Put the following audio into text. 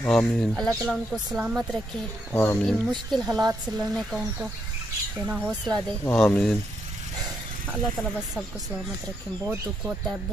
आमीन। अल्लाह ताला उनको सलामत रखे, आमीन। इन मुश्किल हालात से लड़ने का उनको जो ना हौसला दे। आमीन। अल्लाह ताला बस सबको सलामत रखे। बहुत दुख होता है।